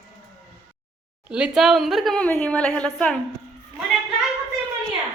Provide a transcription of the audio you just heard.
लय चावून बरं का मम्मी, हे मला ह्याला सांग. म्हण्या काय होतंय म्हण्या?